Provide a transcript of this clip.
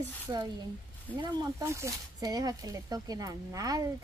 Eso bien. Mira un montón que se deja que le toque la nalga.